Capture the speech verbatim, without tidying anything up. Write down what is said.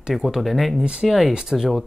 ということでね、に試合出場。